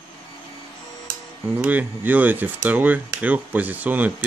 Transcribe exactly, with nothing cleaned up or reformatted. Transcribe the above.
Вы делаете второй трехпозиционный.